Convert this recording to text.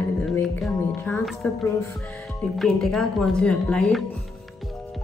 මේක මේ transfer proof lip tint එකක්. Once you apply it.